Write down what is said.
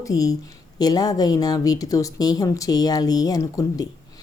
కోతి ఎలాగైనా వీటితో స్నేహం చేయాలి అనుకుంది.